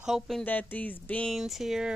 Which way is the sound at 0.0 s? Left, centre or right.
Centre.